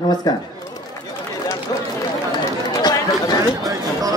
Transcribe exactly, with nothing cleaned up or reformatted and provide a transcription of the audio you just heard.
नमस्कार।